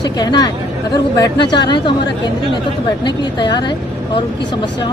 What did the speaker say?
से कहना है, अगर वो बैठना चाह रहे हैं तो हमारा केंद्रीय नेतृत्व बैठने के लिए तैयार है और उनकी समस्याओं।